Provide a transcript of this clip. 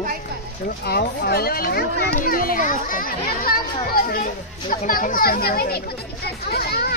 चलो आओ आओ आओ।